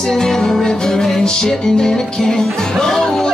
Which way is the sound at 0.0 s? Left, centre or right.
Centre.